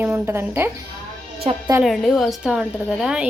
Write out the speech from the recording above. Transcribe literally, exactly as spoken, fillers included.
ఏముంటుందంటే చెప్తాలేండి, వస్తూ ఉంటుంది కదా.